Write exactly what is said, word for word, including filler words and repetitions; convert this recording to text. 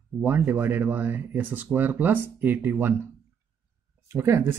one divided by s square plus eighty one. Okay, this.